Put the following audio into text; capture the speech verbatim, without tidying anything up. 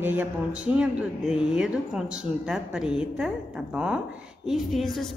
A pontinha do dedo com tinta preta, tá bom? E fiz os